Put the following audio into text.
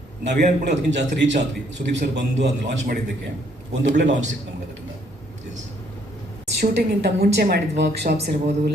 ನಾವೇನು ಅನ್ಕೊಂಡು ಅದಕ್ಕಿಂತ ಜಾಸ್ತಿ ರೀಚ್ ಆದ್ವಿ. ಸುದೀಪ್ ಸರ್ ಬಂದು ಅದನ್ನ ಲಾಂಚ್ ಮಾಡಿದ್ದಕ್ಕೆ ಒಂದು ಒಳ್ಳೆ ಲಾಂಚ್ ಸಿಕ್ತು ನಮ್ಗೆ ಅದರಿಂದ. ಎಸ್. ಶೂಟಿಂಗಿಂತ ಮುಂಚೆ ಮಾಡಿದ ವರ್ಕ್ಶಾಪ್ಸ್ ಇರ್ಬೋದು.